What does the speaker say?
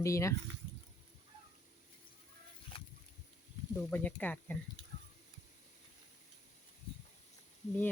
ดีนะ ดูบรรยากาศกัน เนี่ย